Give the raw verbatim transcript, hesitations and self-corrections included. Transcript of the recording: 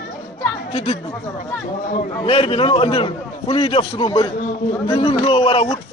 Ci dig bi, maire bi nañu andil fu ñuy def sunu mbalit, du ñun ñoo war a wut.